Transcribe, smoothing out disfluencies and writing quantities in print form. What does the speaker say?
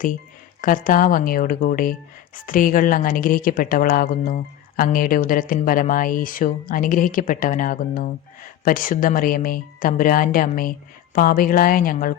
കർത്താവ് അങ്ങയോടുകൂടെ, സ്ത്രീകളിൽ അങ്ങ് അനുഗ്രഹിക്കപ്പെട്ടവളാകുന്നു. അങ്ങയുടെ ഉദരത്തിൻ ഫലമായി ഈശോ അനുഗ്രഹിക്കപ്പെട്ടവനാകുന്നു. പരിശുദ്ധ മറിയമേ, തമ്പുരാന്റെ അമ്മേ, പാപികളായ ഞങ്ങൾക്ക്